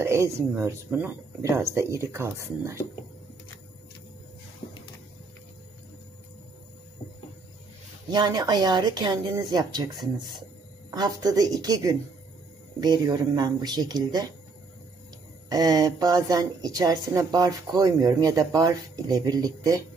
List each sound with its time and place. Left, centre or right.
0.0 s a woman's voice: centre
8.1 s a woman's voice: centre
10.9 s a woman's voice: centre
15.5 s a woman's voice: centre